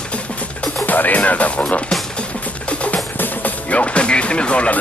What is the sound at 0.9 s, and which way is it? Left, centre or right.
Music, left.